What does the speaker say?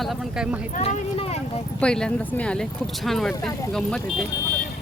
मला पण काही माहीत नाही, पहिल्यांदाच मी आले. खूप छान वाटते, गंमत येते.